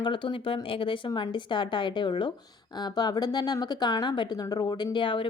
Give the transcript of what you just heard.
കുളത്തുനിന്ന് ഇപ്പം ഏകദേശം വണ്ടി സ്റ്റാർട്ടായിട്ടേ ഉള്ളൂ. അപ്പോൾ അവിടെ തന്നെ നമുക്ക് കാണാൻ പറ്റുന്നുണ്ട് റോഡിന്റെ ആ ഒരു.